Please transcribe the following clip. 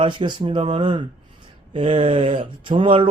아시겠습니다만은 정말로.